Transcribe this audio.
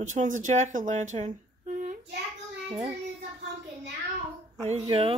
Which one's a jack-o'-lantern? Jack-o'-lantern is a pumpkin now. There you go.